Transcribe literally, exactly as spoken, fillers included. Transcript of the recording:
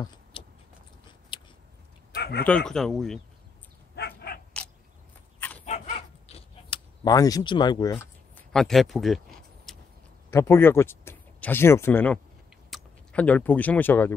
무지하게 크잖아요, 오이. 많이 심지 말고요. 한 대포기. 대포기 갖고 자신이 없으면은 한 열 포기 심으셔가지고.